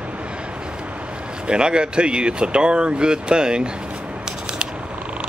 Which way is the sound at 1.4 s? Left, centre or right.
Right.